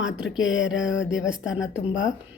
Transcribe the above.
ಮಾತೃಕೆಯರ ದೇವಸ್ಥಾನ ತುಂಬ.